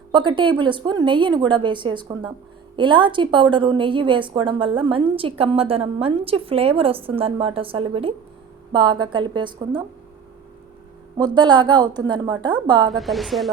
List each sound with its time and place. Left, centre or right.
0.1 s a woman's voice: centre
11.3 s a woman's voice: centre
12.9 s a woman's voice: centre